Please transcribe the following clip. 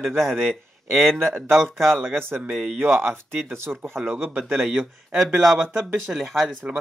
Idhahde in dalka laga sameeyo afti dastuurka waxa looga bedelayo ee bilaabata bisha lixaad.